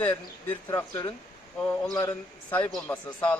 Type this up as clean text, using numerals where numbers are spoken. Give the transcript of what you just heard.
Bir traktörün onların sahip olmasını sağladı.